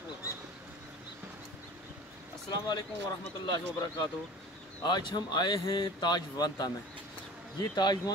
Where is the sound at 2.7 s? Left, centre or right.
Left.